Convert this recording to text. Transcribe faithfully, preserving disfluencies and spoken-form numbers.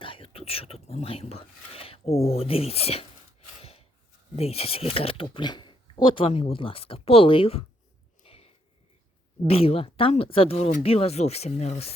Тут що тут ми маємо? О, дивіться. Дивіться, скільки картоплі. От вам і, будь ласка, полив. Біла. Там за двором біла зовсім не росте.